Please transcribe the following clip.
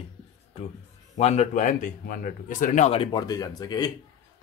2, 1 र 2 आयो नि त, 1 र 2। यसरी नै अगाडि बढ्दै जान्छ कि है।